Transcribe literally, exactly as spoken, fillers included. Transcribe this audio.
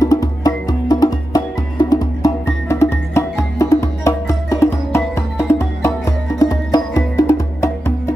(no speech)